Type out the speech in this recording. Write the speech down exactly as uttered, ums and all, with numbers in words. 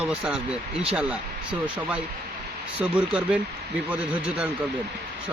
অবস্থান আসবে ইনশাল্লাহ। সো সবাই সবুর করবেন, বিপদে ধৈর্য ধারণ করবেন।